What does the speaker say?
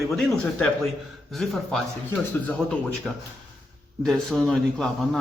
Води, уже теплої, з фарфасів. Є ось тут заготовочка, де соленоїдний клапан.